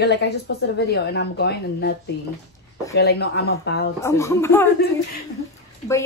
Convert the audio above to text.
You're like, I just posted a video and I'm going and nothing. You're like, no, I'm about to. I'm about to. But